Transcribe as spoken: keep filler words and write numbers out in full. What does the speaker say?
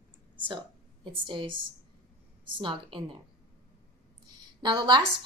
So it stays snug in there. Now the last